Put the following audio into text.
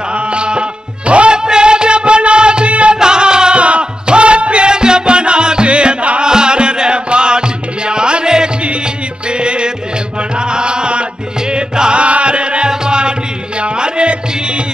ओ तेज बना दिए धार, ओ तेज बना दे धार रे बाटिया रे की, तेज बना दिए धार रे बाटिया रे की।